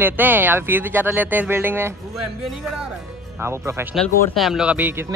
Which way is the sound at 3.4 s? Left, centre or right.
Centre.